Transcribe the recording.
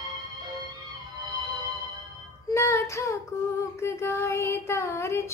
না থাকুক গায়ে তার।